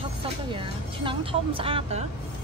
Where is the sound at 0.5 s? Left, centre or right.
Centre.